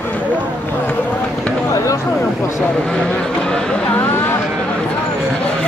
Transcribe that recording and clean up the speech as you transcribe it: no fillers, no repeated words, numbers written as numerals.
Ma io sono un passare.